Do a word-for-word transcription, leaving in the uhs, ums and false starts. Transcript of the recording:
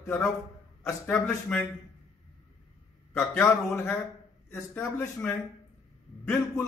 तरफ एस्टेब्लिशमेंट का क्या रोल है? एस्टेब्लिशमेंट बिल्कुल।